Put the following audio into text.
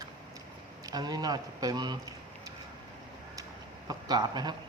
อันนี้น่าจะเป็น ผักกาดนะฮะ